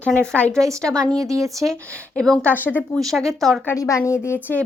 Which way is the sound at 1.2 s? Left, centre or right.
Right.